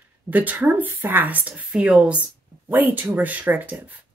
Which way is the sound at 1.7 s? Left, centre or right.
Centre.